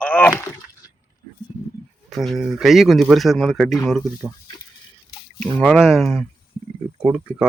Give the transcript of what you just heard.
கை கொஞ்சம் பெருசாக இருக்கனால கட்டி நொறுக்குதுப்பா. உங்களால் கொடுக்கு.